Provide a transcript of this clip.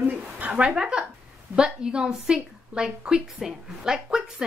Pop right back up. But you're gonna sink like quicksand. Like quicksand.